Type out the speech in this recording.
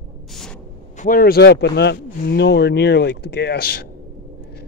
Flares up, but not nowhere near like the gas.